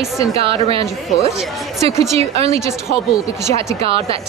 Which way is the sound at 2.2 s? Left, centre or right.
Right.